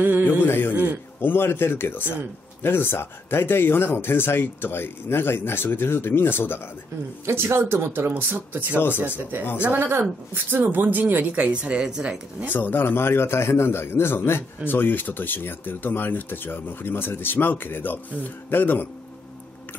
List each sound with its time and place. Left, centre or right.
0.0 s speech: right
0.4 s a man's voice: left
7.5 s speech: right
8.7 s a man's voice: left
9.6 s speech: right; by 12.2 s centre
12.5 s a man's voice: left